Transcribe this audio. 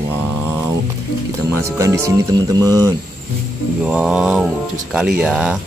Wow, kita masukkan di sini teman-teman. Wow, lucu sekali ya.